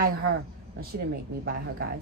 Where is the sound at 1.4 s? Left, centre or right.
Right.